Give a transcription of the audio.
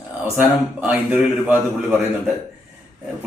അവസാനം ആ ഇന്റർവ്യൂവിൽ ഒരു ഭാഗത്ത് പുള്ളി പറയുന്നുണ്ട്.